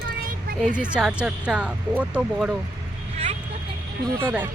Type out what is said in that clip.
এই যে চার্চটা কত বড়, পুরোটা দেখো।